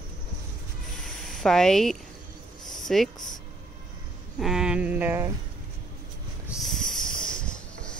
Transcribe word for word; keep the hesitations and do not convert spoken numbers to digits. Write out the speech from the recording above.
Five, six and.